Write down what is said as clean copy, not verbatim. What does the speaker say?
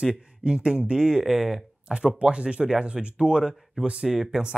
Entender as propostas editoriais da sua editora, de você pensar.